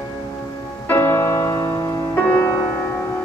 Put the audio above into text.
(no speech)